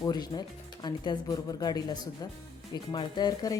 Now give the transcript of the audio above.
Original, आणि त्याचबरोबर गाडीलासुद्धा एक माळ तयार करायची.